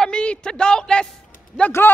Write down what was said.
Me to doubtless the glory.